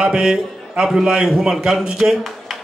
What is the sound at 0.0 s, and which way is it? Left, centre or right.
Speech, centre.